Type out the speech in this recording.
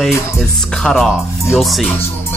Wave is cut off. You'll see.